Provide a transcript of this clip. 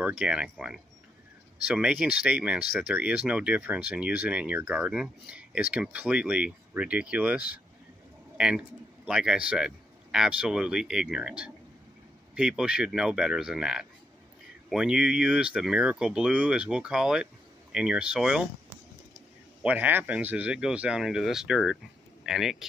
Organic one. So making statements that there is no difference in using it in your garden is completely ridiculous and, like I said, absolutely ignorant. People should know better than that. When you use the Miracle Blue, as we'll call it, in your soil, what happens is it goes down into this dirt and it